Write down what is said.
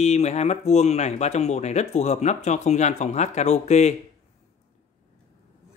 12 mắt vuông này, 3 trong 1 này rất phù hợp lắp cho không gian phòng hát karaoke.